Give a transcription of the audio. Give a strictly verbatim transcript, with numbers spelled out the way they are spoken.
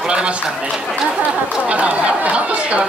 来られましたんで、まだ半年しか。